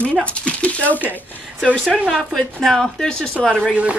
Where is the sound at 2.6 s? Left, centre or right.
Centre.